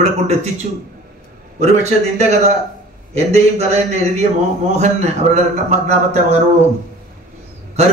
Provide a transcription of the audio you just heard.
കൊണ്ടെത്തിച്ചു. ഒരുപക്ഷെ നിന്റെ കഥ എന്റെയും കഥ എന്ന് എഴുതിയ മോഹന് അവരുടെ രണ്ടാമത്തെ മകനോടും.